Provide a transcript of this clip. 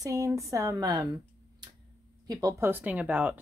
Seen some people posting about